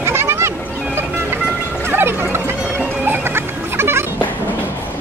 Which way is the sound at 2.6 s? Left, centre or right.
Right.